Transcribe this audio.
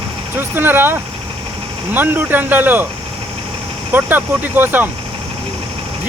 చూస్తున్నారా, మండు టెండలో పొట్ట కూటి కోసం.